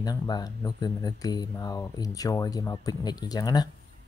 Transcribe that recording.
ហ្នឹងបាទនោះគឺមនុស្សគេមក enjoy គេមក picnic អញ្ចឹងណា។